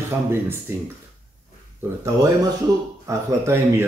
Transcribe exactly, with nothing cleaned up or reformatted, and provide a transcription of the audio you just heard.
נלחם באינסטינקט. זאת אומרת, אתה רואה משהו, ההחלטה היא מיד.